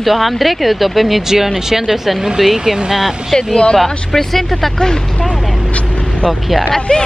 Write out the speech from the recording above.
Do ham drekë dhe do bëjmë një xhiro në qendër se nuk do ikim në shtëpi pa. Shpresojmë të takojmë Kiarën. Po, Kiara.